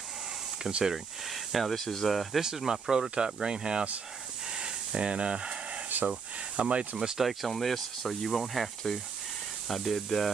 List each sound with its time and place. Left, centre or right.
0.8 s speech: centre
1.8 s speech: centre
2.4 s speech: centre
4.5 s hiss: right
6.0 s speech: right
7.0 s speech: centre
7.2 s speech: centre